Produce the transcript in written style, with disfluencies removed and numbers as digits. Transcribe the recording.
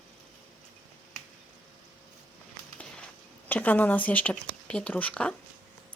Czeka na nas jeszcze pietruszka.